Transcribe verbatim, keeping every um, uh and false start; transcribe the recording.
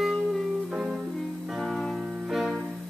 (no speech)